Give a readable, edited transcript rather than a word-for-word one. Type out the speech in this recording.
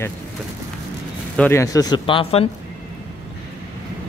10点48分。